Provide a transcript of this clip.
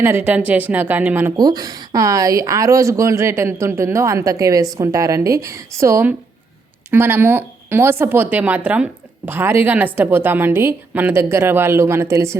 Return చేసినా కానీ మనకు ఆ రోజు గోల్డ్ రేట్ ఎంత ఉంటుందో అంతకే వేసుకుంటారండి. సో మనము మోసపోతే మాత్రం భారీగా నష్టపోతామండి. మన దగ్గర వాళ్ళు, మన తెలిసిన.